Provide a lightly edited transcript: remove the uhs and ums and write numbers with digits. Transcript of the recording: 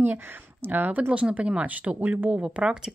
Вы должны понимать, что у любого практика